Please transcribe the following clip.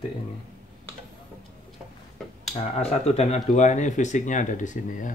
Ini. Nah, A1 dan A2 ini fisiknya ada di sini ya.